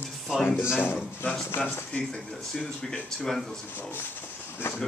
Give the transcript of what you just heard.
To find an angle. That's the key thing. That as soon as we get two angles involved, it's got